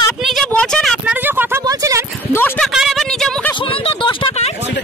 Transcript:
আপনি যে বলছেন, আপনারা যে কথা বলছিলেন, দোষটা কার? এবার নিজের মুখে শুনুন তো, দোষটা কার?